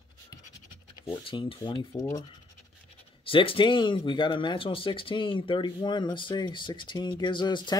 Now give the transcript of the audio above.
14, 24. 16. We got a match on 16. 31. Let's see. 16 gives us 10.